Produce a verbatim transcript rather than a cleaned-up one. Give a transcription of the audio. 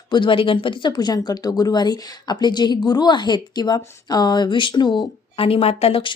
बुधवारी गणपतीचं पूजन करतो, गुरुवारी आपले जेही गुरु आहेत किंवा विष्णू आणि माता लक्ष्मी.